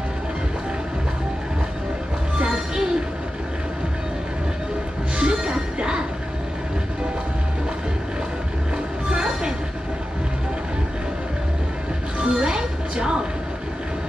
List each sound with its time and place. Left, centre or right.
2.3 s music: right
5.1 s music: right
9.1 s train: right
12.2 s music: right